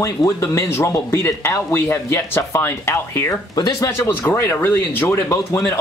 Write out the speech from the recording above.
Would the Men's Rumble beat it out? We have yet to find out here. But this matchup was great. I really enjoyed it. Both women